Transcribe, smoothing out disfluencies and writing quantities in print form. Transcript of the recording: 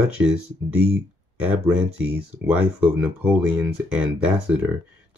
Duchess d'Abrantes, wife of Napoleon's ambassador